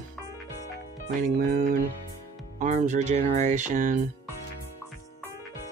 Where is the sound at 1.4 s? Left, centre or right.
Right.